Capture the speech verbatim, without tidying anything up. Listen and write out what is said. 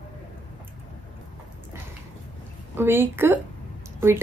Week.